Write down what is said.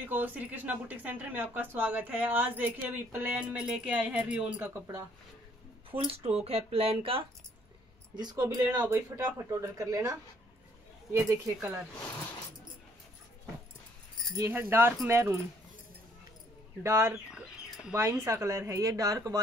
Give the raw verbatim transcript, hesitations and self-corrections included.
को Shri Krishna boutique centre में आपका स्वागत है। आज देखिए अभी प्लेन में लेके आए हैं रियोन का कपड़ा, फुल स्टॉक है प्लेन का। जिसको भी लेना हो भाई फटाफट ऑर्डर कर लेना। ये देखिए कलर, ये है dark maroon, dark wine सा कलर है ये, डार्क।